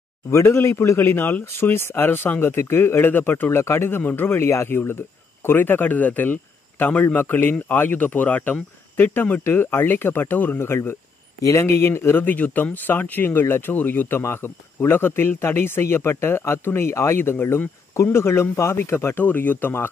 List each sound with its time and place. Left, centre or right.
0.3 s a man's voice: left
9.4 s speech: left
14.2 s speech: left
19.2 s speech: left